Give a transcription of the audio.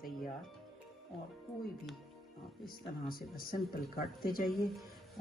तैयार। और कोई भी आप इस तरह से बस सिंपल काटते जाइए।